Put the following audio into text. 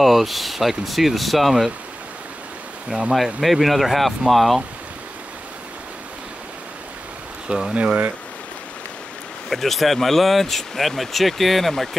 Close. I can see the summit. You know, maybe another half mile. So anyway, I just had my lunch, had my chicken and my